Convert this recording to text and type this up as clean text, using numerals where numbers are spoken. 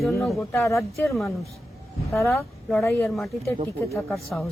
জন্য গোটা রাজ্যের মানুষ তারা লড়াইয়ের মাটিতে টিকে থাকার সাহস।